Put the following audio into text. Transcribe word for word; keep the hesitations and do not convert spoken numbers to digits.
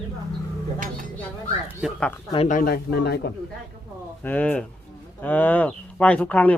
อย่างละดอก เนี่ยปักในในในในในก่อน อยู่ได้ก็พอ เออ เออไหว้ทุกครั้งเนี่ย